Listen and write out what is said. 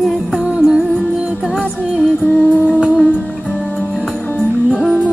했던 마음들까지도.